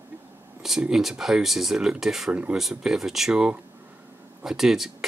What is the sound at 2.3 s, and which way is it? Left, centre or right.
Speech, centre.